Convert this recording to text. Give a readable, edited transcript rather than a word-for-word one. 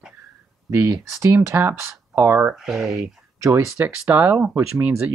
The SteamTaps are a joystick style, which means that